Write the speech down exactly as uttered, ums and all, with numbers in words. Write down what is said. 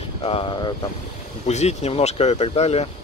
а, там, бузить немножко и так далее.